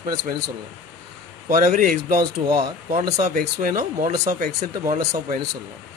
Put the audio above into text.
Minus ஒய்னு சொல்லலாம். For every x belongs to R, modulus of x ஒய்னா modulus of x into modulus of ஒய்னு சொல்லலாம்.